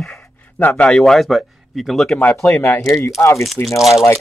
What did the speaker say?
Not value-wise, but if you can look at my playmat here, you obviously know I like